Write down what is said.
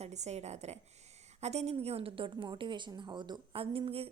Decide ಆದರೆ ಅದೇ ನಿಮಗೆ ಒಂದು ದೊಡ್ಡ ಮೋಟಿವೇಶನ್. ಹೌದು, ಅದು ನಿಮಗೆ.